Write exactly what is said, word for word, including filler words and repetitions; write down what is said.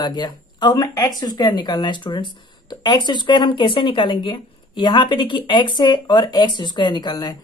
आ गया। अब हमें एक्स स्क्वायर निकालना है स्टूडेंट्स, तो एक्स स्क्वायर हम कैसे निकालेंगे, यहाँ पे देखिए एक्स है और एक्स स्क्वायर निकालना है।